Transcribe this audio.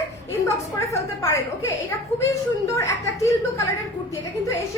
Inbox করে ফেলতে পারেন। ওকে, এটা খুবই সুন্দর একটা টিল ব্লু কালারের কুর্তি। এটা কিন্তু এসে।